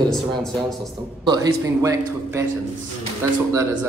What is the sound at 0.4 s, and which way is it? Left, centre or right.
Speech, centre.